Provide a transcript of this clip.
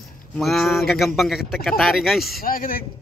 Mga gagambang katari, guys.